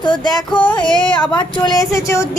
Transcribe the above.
তো দেখো এ আবার চলে এসেছে ওর।